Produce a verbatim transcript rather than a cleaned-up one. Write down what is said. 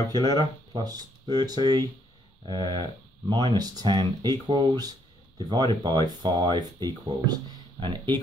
Calculator, plus thirty, uh, minus ten equals, divided by five equals, and it